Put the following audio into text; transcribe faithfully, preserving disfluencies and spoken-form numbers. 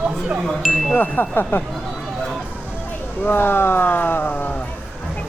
우와.